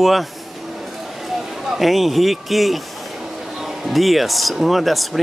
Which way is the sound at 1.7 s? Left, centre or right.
Centre.